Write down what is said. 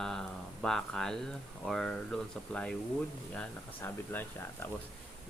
bakal or doon sa plywood. Yan, nakasabit lang siya. Tapos,